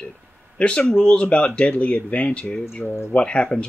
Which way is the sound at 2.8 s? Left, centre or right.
Left.